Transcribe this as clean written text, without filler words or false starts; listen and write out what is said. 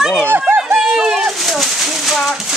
One.